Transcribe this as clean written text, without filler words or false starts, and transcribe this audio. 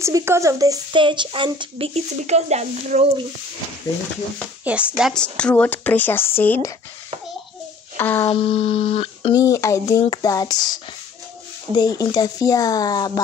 It's because of the stage and it's because they are growing. Thank you. Yes, that's true what Precious said. Me, I think that they interfere.